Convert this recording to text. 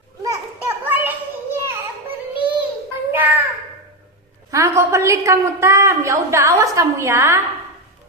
Tak boleh ya beli. Hah, kok pelit kamu, Tam? Ya udah, awas kamu ya.